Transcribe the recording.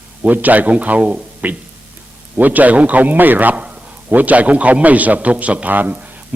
หัวใจของเขาปิด หัวใจของเขาไม่รับ หัวใจของเขาไม่สะทกสะท้าน